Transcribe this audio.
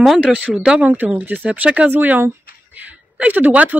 Mądrość ludową, którą ludzie sobie przekazują. No i wtedy łatwo.